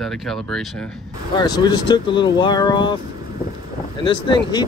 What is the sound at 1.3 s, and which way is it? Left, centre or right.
Speech, centre.